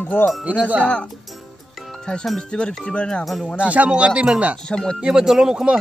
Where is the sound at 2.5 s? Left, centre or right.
Centre.